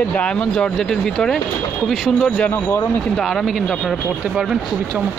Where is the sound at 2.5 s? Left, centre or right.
Left.